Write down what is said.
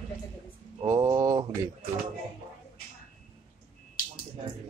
Oh, gitu.